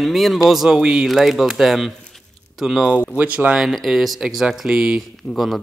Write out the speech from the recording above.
Me and Bozo, we labeled them to know which line is exactly gonna